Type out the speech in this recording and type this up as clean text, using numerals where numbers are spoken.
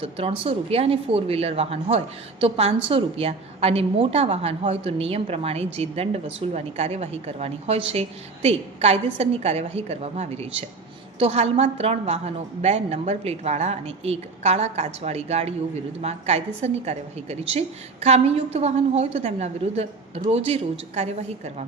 તો 300 રૂપિયા અને ફોર વ્હીલર વાહન હોય તો 500 રૂપિયા અને મોટા વાહન હોય તો નિયમ પ્રમાણે જે દંડ વસૂલવાની કાર્યવાહી કરવાની હોય છે તે કાયદેસરની કાર્યવાહી કરવામાં આવી રહી છે. તો હાલમાં ત્રણ વાહનો, બે નંબર પ્લેટવાળા અને એક કાળા કાચવાળી ગાડીઓ વિરુદ્ધમાં કાયદેસરની કાર્યવાહી કરી છે. ખામીયુક્ત વાહન હોય તો તેમના વિરુદ્ધ રોજે રોજ કાર્યવાહી કરવામાં.